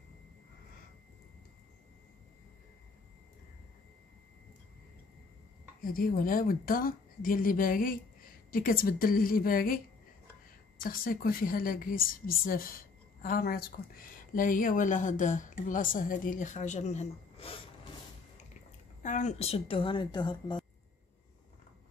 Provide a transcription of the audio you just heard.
هذه ولا بد ديال les barils اللي كتبدل les barils، خاصها يكون فيها la graisse بزاف، عامرة تكون، لا هي ولا هاد البلاصة هذه اللي خارجه من هنا. نشدوها نردوها البلاصة.